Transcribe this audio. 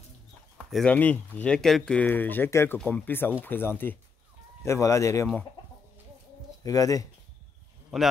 Les amis, j'ai quelques complices à vous présenter. Et voilà derrière moi. Regardez. On est